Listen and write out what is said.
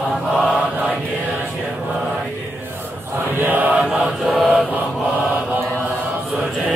པ་བདག་གིས་ཤེས་པར་བགྱི། སངས་རྒྱས་རྣམས་ཀྱི་དམ་པ་ལ། ཚུལ་ཁྲིམས།